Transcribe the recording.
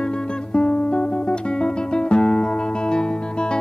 (no speech)